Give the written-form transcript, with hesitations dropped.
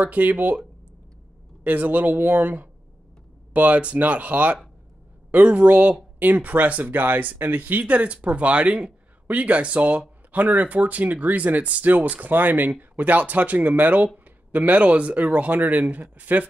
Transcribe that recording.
Cable is a little warm, but not hot. Overall, impressive, guys. And the heat that it's providing, well, you guys saw 114 degrees and it still was climbing without touching the metal. The metal is over 150.